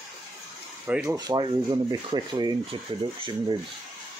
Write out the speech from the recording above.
But it looks like we're going to be quickly into production with